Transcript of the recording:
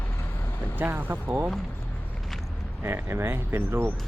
ศาลเจ้าครับผม เนี่ยเห็นไหมเป็นรูป